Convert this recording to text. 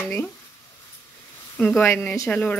ఇంకో 5 నిమిషాలు.